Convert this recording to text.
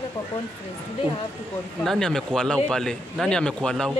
Kwa conference today I have to confirm. Nani amekuallow pale? Nani amekuallow?